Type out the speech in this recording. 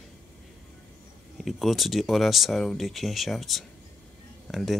You go to the other side of the camshaft and then.